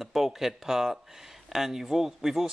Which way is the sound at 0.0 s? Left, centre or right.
Centre.